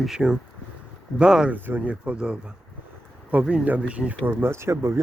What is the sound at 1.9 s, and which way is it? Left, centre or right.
Speech, centre.